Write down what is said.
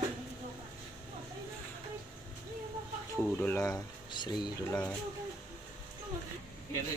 2 dollar, 3 dollar.